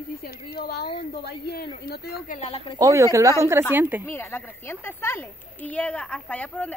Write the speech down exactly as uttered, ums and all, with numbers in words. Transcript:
Si el río va hondo, va lleno. Y no te digo que la, la creciente Obvio, que él va con creciente. Va, mira, la creciente sale y llega hasta allá por donde.